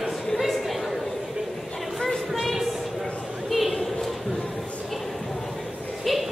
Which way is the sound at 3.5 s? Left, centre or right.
Centre.